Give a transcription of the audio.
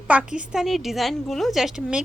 পাকিস্তানি ডিজাইনগুলো জাস্ট।